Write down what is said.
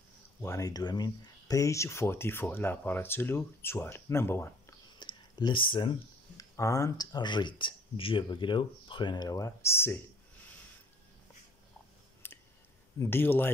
وانەی دووەمین، page 44، لاپەڕە 44. Number 1، listen and read، گوێ بگرە و بخوێنەرەوە. Say، do you like.